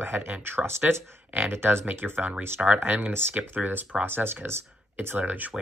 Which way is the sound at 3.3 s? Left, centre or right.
Right.